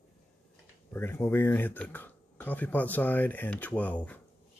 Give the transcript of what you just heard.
We're going to come over here and hit the coffee pot side and 12.